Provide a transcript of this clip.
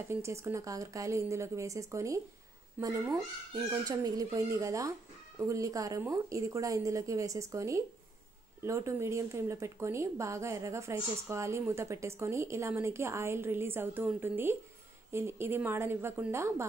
Stuffing చేసుకున్న కాకరకాయలు ఇందులోకి వేసేసుకొని మనము ఇంకొంచెం మిగిలిపోయింది కదా ఉల్లి కారము, ఇది కూడా ఇందులోకి వేసేసుకొని లో టు మీడియం ఫ్లేమ్లో పెట్టుకొని బాగా ఎర్రగా ఫ్రై చేసుకోవాలి. మూత పెట్టేసుకొని ఇలా మనకి ఆయిల్ రిలీజ్ అవుతూ ఉంటుంది. ఇది మాడనివ్వకుండా.